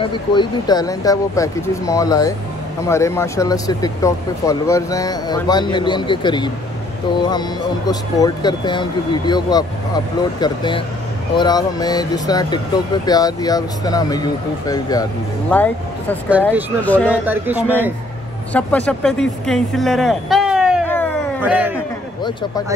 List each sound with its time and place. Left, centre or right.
0.0 s speech: centre
17.2 s speech: centre
18.5 s speech: centre